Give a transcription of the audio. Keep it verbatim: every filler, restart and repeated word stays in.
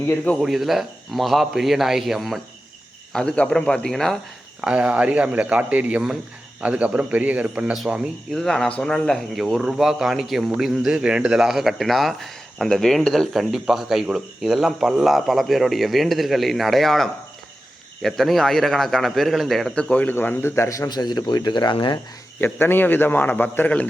இங்கே இருக்கக்கூடியதில் மகா பெரிய நாயகி அம்மன், அதுக்கப்புறம் பார்த்தீங்கன்னா அருகாமையில் காட்டேரி அம்மன், அதுக்கப்புறம் பெரிய கருப்பண்ண சுவாமி. இதுதான் நான் சொன்னேன்ல, இங்கே ஒரு ரூபா காணிக்கை முடிந்து வேண்டுதலாக கட்டினா அந்த வேண்டுதல் கண்டிப்பாக கைகூடும். இதெல்லாம் பல்லா பல பேருடைய வேண்டுதல்களின் அடையாளம். எத்தனையோ ஆயிரக்கணக்கான பேர்கள் இந்த இடத்து கோயிலுக்கு வந்து தரிசனம் செஞ்சுட்டு போயிட்டு இருக்கிறாங்க. எத்தனையோ விதமான பக்தர்கள் இந்த.